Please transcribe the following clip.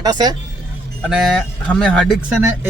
છે અને અમે હાર્દિક છે ને.